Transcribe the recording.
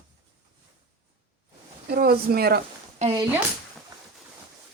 Розмір L.